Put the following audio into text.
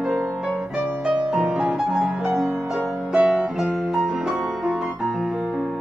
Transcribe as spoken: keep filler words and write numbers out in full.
(no speech)